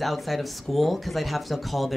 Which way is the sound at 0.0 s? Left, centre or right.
Centre.